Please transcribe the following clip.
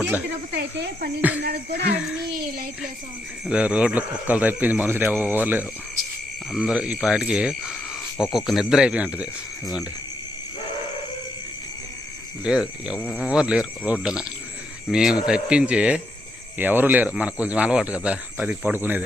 తిరుపతి అయితే 12:30 కూడా అన్ని లైట్లు వేసే ఉంటాయి. ఇదో రోడ్లు కుక్కలు తప్పించి మనుషులు ఎవరు లేరు. అందరూ ఈ పాటికి ఒక్కొక్క నిద్ర అయిపోయి ఉంటుంది. ఇదిగోండి, లేదు, ఎవరు లేరు రోడ్డున. మేము తప్పించి ఎవరు లేరు. మనకు కొంచెం అలవాటు కదా 10కి పడుకునేది.